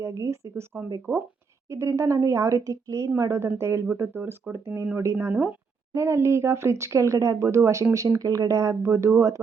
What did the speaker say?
ಸಿಗಿಸ್ಕೊಬೇಕು. ಇದರಿಂದ ನಾನು ಯಾವ ರೀತಿ ಕ್ಲೀನ್ ಮಾಡೋದಂತ ಹೇಳ್ಬಿಟ್ಟು ತೋರಿಸ್ಕೊಡ್ತೀನಿ ನೋಡಿ. ನಾನು ಮನೆಯಲ್ಲಿ ಈಗ ಫ್ರಿಜ್ ಕೆಳಗಡೆ ಆಗ್ಬೋದು, ವಾಷಿಂಗ್ ಮಿಷಿನ್ ಕೆಳಗಡೆ ಆಗ್ಬೋದು, ಅಥವಾ.